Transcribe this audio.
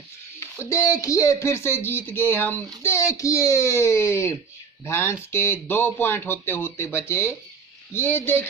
देखिए फिर से जीत गए हम। देखिए भैंस के 2 पॉइंट होते होते बचे। ये देखिए।